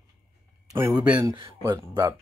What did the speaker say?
I mean, we've been, what, about